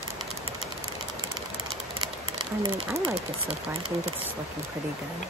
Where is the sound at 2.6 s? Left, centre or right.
Centre.